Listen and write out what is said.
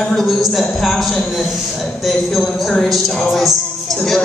Never lose that passion that they feel encouraged to always to learn.